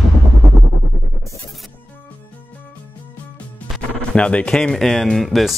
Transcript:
Now they came in this